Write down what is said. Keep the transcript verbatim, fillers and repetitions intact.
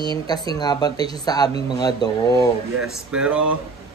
Kasi nga bantay siya sa aming mga dog. Yes, pero.